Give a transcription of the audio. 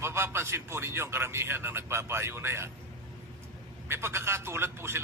Mapapansin po ninyo ang karamihan ng nagpapayo na yan. May pagkakatulad po sila.